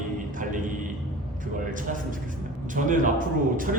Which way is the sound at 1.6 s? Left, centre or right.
Right.